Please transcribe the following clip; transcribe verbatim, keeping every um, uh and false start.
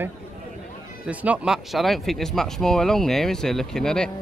There's not much, I don't think there's much more along there, is there, looking at it?